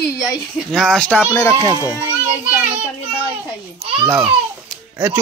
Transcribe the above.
यहाँ स्टाफ नहीं रखे हैं को? यही काम है, चलिए दवाई खाइए। लाओ। ए।